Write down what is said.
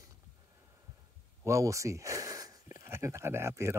Well, we'll see. I'm not happy at all.